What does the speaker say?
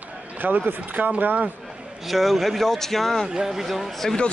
Gaat ook even op de camera. Zo, heb je dat? Ja. Ja, heb je dat? Heb je dat?